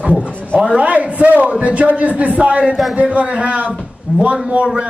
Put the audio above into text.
Cool. All right, so the judges decided that they're gonna have one more round.